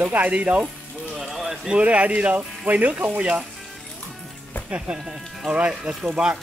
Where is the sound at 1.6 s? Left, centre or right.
Right.